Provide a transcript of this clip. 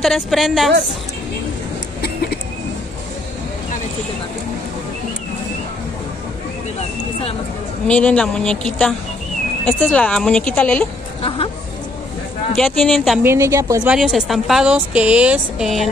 Tres prendas. Miren la muñequita. Esta es la muñequita Lele. Ajá. Ya tienen también ella pues varios estampados, que es el